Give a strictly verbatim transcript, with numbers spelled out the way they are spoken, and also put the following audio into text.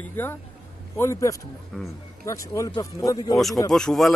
Όλοι πέφτουμε. Mm. Εντάξει, όλοι πέφτουμε. Ο, ο σκοπός που βάλατε.